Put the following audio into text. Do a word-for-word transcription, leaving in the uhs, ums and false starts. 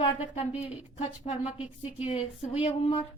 Bardaktan birkaç parmak eksik sıvı yağım var.